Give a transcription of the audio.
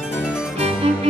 (no speech)